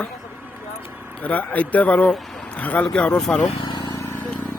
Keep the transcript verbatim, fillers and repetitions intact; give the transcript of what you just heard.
এরা আইতে পারো, হাকালুকি হাওরের পারো।